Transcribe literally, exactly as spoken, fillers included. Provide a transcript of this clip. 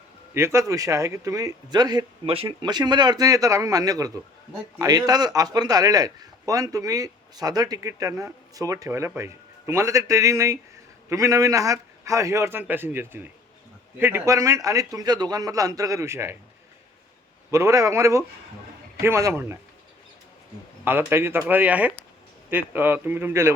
एकच विषय आहे की तुम्ही जर हे मशीन मशीनमध्ये अडचणी येतात, आम्ही मान्य करतो. नाही, ते- येतात, आजपर्यंत आलेले आहेत, पण तुम्ही साधं तिकीट त्यांना सोबत ठेवायला पाहिजे. तुम्हाला ते ट्रेनिंग नाही, तुम्ही नवीन आहात, हा हे अडचण पॅसेंजरची नाही. हे ते काय? डिपार्टमेंट आणि तुमच्या दोघांमधला अंतर्गत विषय आहे. बरोबर आहे वाघमारे भाऊ? हे माझं म्हणणं आहे. आता त्यांची तक्रारी आहे ते अ, तुम्ही तुमच्या लेवल.